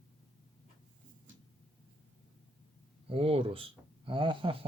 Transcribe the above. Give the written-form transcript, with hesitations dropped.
Урус. Ого.